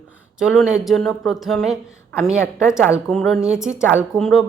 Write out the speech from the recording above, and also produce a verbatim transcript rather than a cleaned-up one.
চলুন, এর জন্য প্রথমে আমি একটা চাল কুমড়ো নিয়েছি। চাল কুমড়ো।